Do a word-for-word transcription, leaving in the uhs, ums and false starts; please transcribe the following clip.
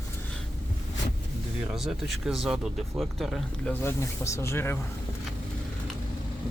Дві розеточки ззаду, дефлектори для задніх пасажирів.